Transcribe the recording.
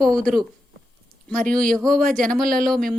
పోవుదురు. మరియు యెహోవా జనములలో మిమ్ము.